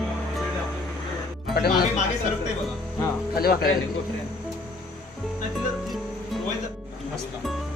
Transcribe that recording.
मागे मागे सरकते बघा. खाली वाकायला. नाही, तिला मस्त.